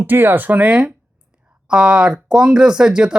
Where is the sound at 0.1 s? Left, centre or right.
Right.